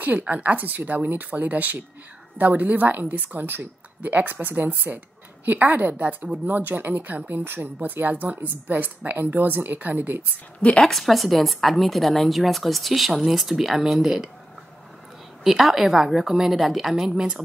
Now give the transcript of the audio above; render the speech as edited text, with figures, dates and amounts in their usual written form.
Skill and attitude that we need for leadership that will deliver in this country, the ex-president said. He added that he would not join any campaign train, but he has done his best by endorsing a candidate. The ex-president admitted that Nigeria's constitution needs to be amended. He, however, recommended that the amendment of